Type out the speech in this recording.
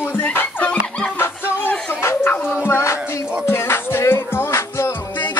Music comes from my soul, so all of my people can stay on the floor.